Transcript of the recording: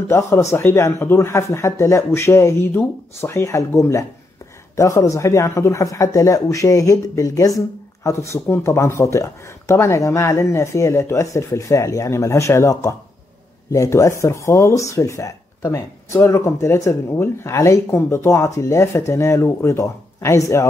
تأخر صاحبي عن حضور الحفل حتى لا أشاهد، صحيح الجملة. تأخر صاحبي عن حضور الحفل حتى لا أشاهد بالجزم، حاطط سكون طبعا خاطئة. طبعا يا جماعة لا النافية لا تؤثر في الفعل، يعني ملهاش علاقة، لا تؤثر خالص في الفعل. تمام. سؤال رقم 3 بنقول عليكم بطاعة الله فتنالوا رضاه. عايز.